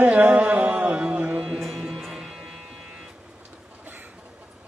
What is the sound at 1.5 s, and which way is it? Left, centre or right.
Music, centre.